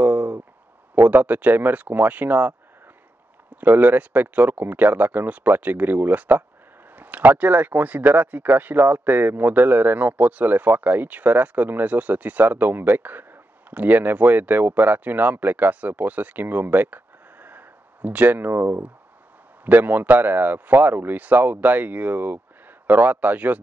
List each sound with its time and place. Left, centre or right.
0.0 s a sound: right
0.9 s speech: right
3.6 s speech: right